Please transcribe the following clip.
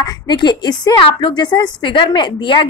देखिए इससे आप लोग जैसा इस फिगर में दिया।